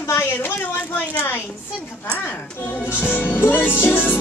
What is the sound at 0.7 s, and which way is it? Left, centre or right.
Speech, left.